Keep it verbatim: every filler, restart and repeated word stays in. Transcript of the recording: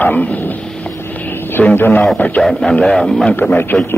ำ สิ่งที่นอกไปจากนั้นแล้วมันก็ไม่ใช่